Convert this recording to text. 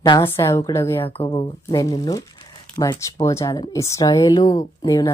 నా సేవకుడగు యాకోబు, నేను నిన్ను మర్చిపోజాలను. ఇశ్రాయేలు, నీవు నా